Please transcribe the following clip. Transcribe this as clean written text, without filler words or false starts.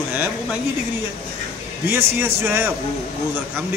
है वो महंगी डिग्री है, BSCS जो है वो ज़रा कम।